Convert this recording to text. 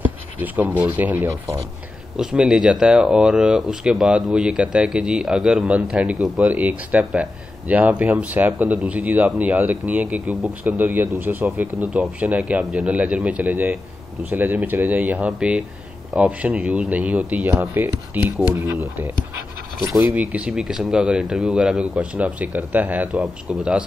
जिसको हम बोलते हैं लेआउट फॉर्म, उसमें ले जाता है। और उसके बाद वो ये कहता है कि जी अगर मंथ एंड के ऊपर एक स्टेप है जहाँ पे हम सैप के अंदर, दूसरी चीज़ आपने याद रखनी है कि क्विकबुक्स के अंदर या दूसरे सॉफ्टवेयर के अंदर तो ऑप्शन है कि आप जनरल लेजर में चले जाएँ, दूसरे लेजर में चले जाएँ, यहाँ पे ऑप्शन यूज़ नहीं होती, यहाँ पे T code use होते हैं। तो कोई भी किसी भी किस्म का अगर इंटरव्यू वगैरह में कोई क्वेश्चन आपसे करता है तो आप उसको बता।